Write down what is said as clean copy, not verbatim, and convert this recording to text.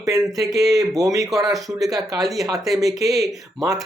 Pen থেকে বমি করা সুলেখা কালি হাতে মেখে মাথা।